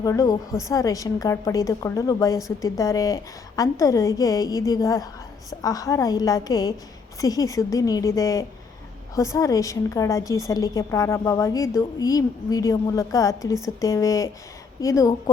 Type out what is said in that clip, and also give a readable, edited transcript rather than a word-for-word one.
ಹೊಸ ration card ಪಡೆದುಕೊಳ್ಳಲು ಬಯಸುತ್ತಿದ್ದಾರೆ. ಅಂಥವರಿಗೆ ಇದೀಗ ಆಹಾರ ಇಲಾಖೆ ಸಿಹಿ ಸುದ್ದಿ ನೀಡಿದೆ. ಹೊಸ ರೇಷನ್ ಕಾರ್ಡ್ ಅರ್ಜಿ ಸಲ್ಲಿಕೆ ಪ್ರಾರಂಭವಾಗಿದ್ದು, ಈ ವಿಡಿಯೋ ಮೂಲಕ ತಿಳಿಸುತ್ತೇವೆ. ಇದು.